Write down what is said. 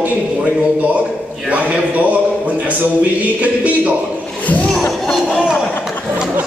Boring old dog. Yeah. Why have dog when SLVE can be dog?